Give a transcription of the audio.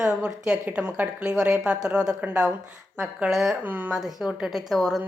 വൃത്തിയാക്കിയിട്ട് നമുക്ക് അടുക്കളയിൽ കുറേ പാത്രം അതൊക്കെ ഉണ്ടാവും. മക്കൾ മദഹി വിട്ടിട്ട് ചോറ്.